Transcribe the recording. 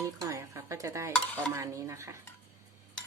นิดหน่อยค่ะ ก็จะได้ประมาณนี้นะคะ